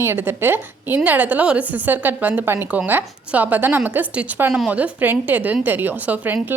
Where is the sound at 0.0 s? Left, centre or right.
Right.